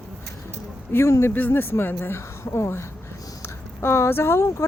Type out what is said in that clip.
Юні бізнесмени. Ой. А загалом.